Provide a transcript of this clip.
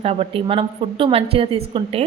కాబట్టి మనం ఫుడ్ మంచిగా తీసుకుంటే.